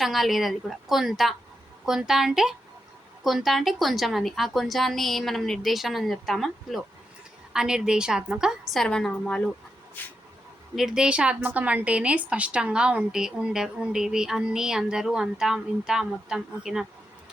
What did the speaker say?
లేదు అది కూడా. కొంత, కొంత అంటే కొంచెం అని. ఆ కొంచాన్ని మనం నిర్దేశం అని చెప్తామా? లో. అనిర్దేశాత్మక సర్వనామాలు. నిర్దేశాత్మకం అంటేనే స్పష్టంగా ఉండేవి. అన్నీ, అందరూ, అంతా, ఇంత, మొత్తం. ఓకేనా?